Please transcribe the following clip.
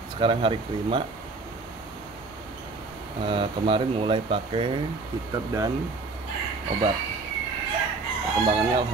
Sekarang hari kelima. Kemarin mulai pakai heater dan obat. Perkembangannya.